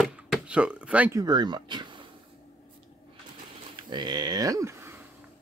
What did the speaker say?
So thank you very much. And